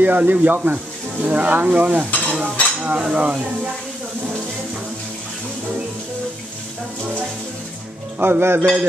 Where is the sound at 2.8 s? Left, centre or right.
Right.